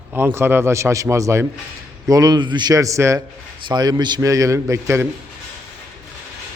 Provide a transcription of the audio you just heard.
Ankara'da Şaşmaz'dayım. Yolunuz düşerse çayımı içmeye gelin, beklerim.